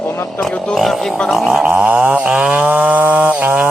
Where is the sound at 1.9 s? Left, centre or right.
Right.